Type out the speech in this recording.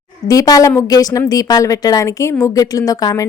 దీపాల ముగ్గేసినాం. దీపాలు పెట్టడానికి ముగ్గు ఎట్లుందో కామెంట్.